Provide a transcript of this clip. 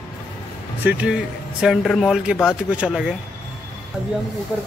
City centre mall की बात ही कुछ अलग है। अभी हम ऊपर।